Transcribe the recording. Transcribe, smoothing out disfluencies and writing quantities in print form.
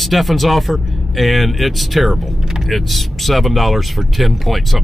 Stefan's offer, and it's terrible. It's $7 for 10 point something.